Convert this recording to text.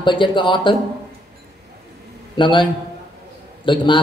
ពេញចិត្តក៏អត់ទៅហ្នឹងហើយដូចអាត្មា។